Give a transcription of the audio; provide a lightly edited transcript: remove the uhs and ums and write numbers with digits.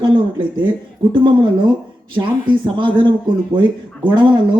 ఉన్నట్లయితే కుటుంబములలో శాంతి సమాధానం కోల్పోయి గొడవలలో.